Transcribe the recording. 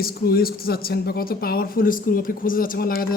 Screw use করতে চাচ্ছেন বা কত পাওয়ারফুল স্ক্রু আপনি খুঁজে যাচ্ছেন বা লাগাতে।